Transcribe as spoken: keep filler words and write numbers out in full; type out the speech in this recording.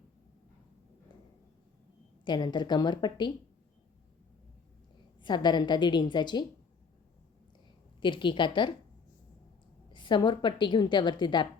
त्यानंतर कमरपट्टी साधारणतः दीड इंचाची, तिरकी कातर, समोर पट्टी घेऊन त्यावरती दाब.